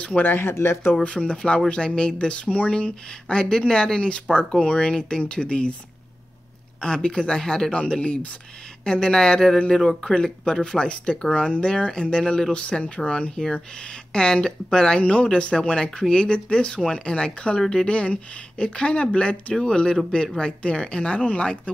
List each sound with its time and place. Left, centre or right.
0.4 s speech: left
1.0 s speech: left
6.8 s speech: centre
17.6 s speech: centre
17.8 s speech: left